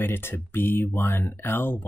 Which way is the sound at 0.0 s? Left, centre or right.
Left.